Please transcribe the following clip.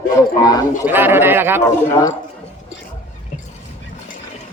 โชคหมาน เวลาเท่าไหร่ล่ะครับ ขอบคุณครับ